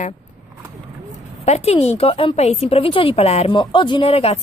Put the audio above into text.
Partinico è un paese in provincia di Palermo. Oggi noi ragazzi